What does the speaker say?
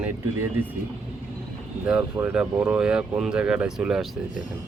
একটু দিয়ে দিছি, দেওয়ার পর এটা বড় হয়ে কোন জায়গাটায় চলে আসছে দেখেন।